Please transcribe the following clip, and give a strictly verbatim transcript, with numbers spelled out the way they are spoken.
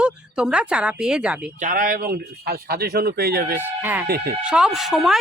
তোমরা চারা পেয়ে যাবে। চারা এবং সাজেশনও পেয়ে যাবে। হ্যাঁ, সব সময়।